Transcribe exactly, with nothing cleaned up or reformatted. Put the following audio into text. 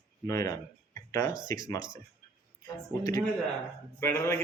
নয় রান, একটা সিক্স মারছে। অতিরিক্ত। ব্যাটাররা।